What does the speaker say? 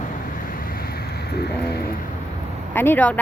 อันนี้ดอก